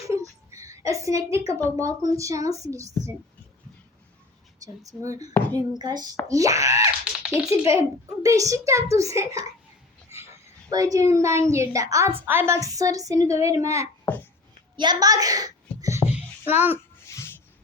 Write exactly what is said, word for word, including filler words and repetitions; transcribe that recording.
Ya sineklik kapalı, balkonun içine nasıl girsin? Çatma kaç. Ya! Getir be. Beşik yaptım seni. Bacağından girdi. At. Ay bak sarı, seni döverim ha. Ya bak. Lan.